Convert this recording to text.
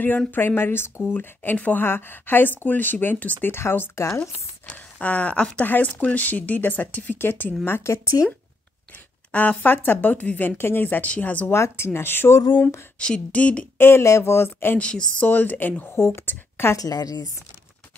Primary School, and for her high school, she went to State House Girls. After high school, she did a certificate in marketing. Facts about Vivian Kenya is that she has worked in a showroom, she did A levels, and she sold and hawked cutleries.